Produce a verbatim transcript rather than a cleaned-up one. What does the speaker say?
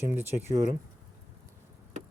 Şimdi çekiyorum.